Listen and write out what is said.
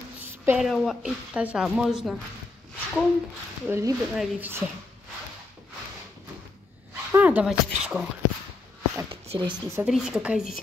С первого этажа можно пешком, либо на лифте. А, давайте пешком. Так интереснее. Смотрите, какая здесь.